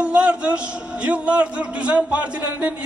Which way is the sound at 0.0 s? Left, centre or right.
Centre.